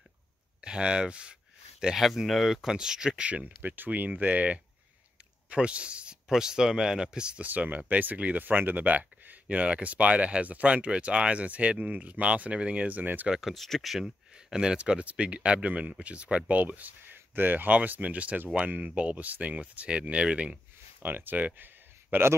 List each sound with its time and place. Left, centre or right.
0.6 s speech: centre
3.4 s speech: right; by 7.4 s centre
7.4 s speech: right
13.3 s speech: centre
14.3 s speech: centre; by 17.6 s right
17.6 s speech: right
21.0 s speech: right